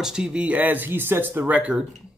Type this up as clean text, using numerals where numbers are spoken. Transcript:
TV as he sets the record.